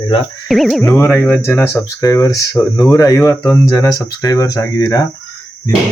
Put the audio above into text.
ಇಲ್ಲ, 150 ಜನ ಸಬ್ಸ್ಕ್ರೈಬರ್ಸ್, 151 ಜನ ಸಬ್ಸ್ಕ್ರೈಬರ್ಸ್ ಆಗಿದ್ದೀರಾ ನೀವು.